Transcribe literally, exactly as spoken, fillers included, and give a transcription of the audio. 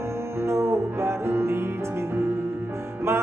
Nobody needs me. My